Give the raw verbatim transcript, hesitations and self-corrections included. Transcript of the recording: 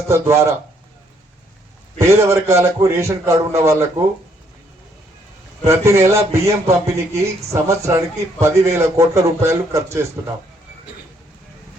ద్వారా పేద వర్గాలకు, రేషన్ కార్డు ఉన్న వాళ్లకు ప్రతి నెల బియ్యం పంపిణీకి సంవత్సరానికి పదివేల కోట్ల రూపాయలు ఖర్చు చేస్తున్నాం.